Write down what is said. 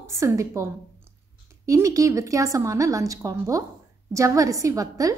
சிந்திப்போம். இன்னைக்கு வித்தியாசமான லஞ்ச் காம்போ ஜவ்வரிசி வத்தல்.